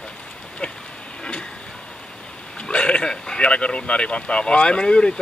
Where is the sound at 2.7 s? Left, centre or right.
Left.